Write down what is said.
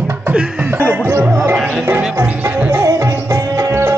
எதுவுமே பிடிக்கல.